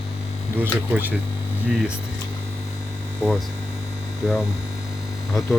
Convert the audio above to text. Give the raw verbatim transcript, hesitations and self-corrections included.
Дуже хоче їсти. Ось. Прям готові.